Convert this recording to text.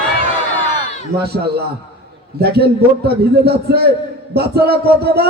মাশাআল্লাহ, দেখেন বোর্ডটা ভিজে যাচ্ছে, বাচ্চারা কতবার।